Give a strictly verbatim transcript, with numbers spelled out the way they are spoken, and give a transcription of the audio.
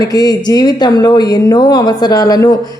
జీవితంలో ఎన్నో అవసరాలను.